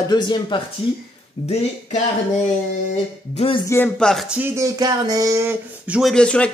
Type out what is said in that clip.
Deuxième partie des carnets. Deuxième partie des carnets. Jouez bien sûr avec